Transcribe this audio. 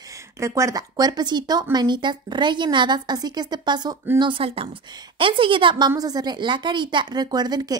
Recuerda, cuerpecito, manitas rellenadas, así que este paso no saltamos. Enseguida vamos a hacerle la carita. Recuerden que